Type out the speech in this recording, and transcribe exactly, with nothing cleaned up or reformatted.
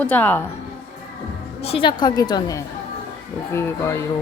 보자. 시작하기 전에 여기가 이렇게.